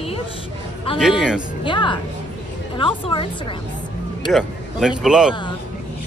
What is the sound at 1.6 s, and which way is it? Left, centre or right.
A woman's voice, centre.